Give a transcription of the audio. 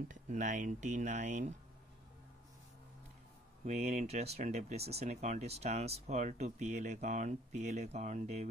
99. When interest and depreciation account is transferred to PL account, PL account debit.